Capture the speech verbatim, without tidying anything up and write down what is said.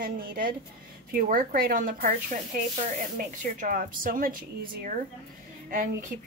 Needed. If you work right on the parchment paper, it makes your job so much easier, and you keep